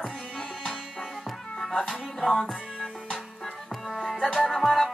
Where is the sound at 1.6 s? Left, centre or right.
Left.